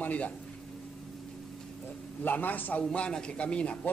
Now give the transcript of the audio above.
Humanidad. La masa humana que camina por